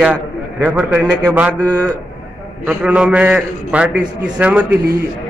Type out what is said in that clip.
Refer करने के बाद प्रकरणों में पार्टी की सहमति ली।